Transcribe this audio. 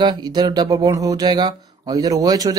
इधर double bond हो जाएगा और इधर OH हो।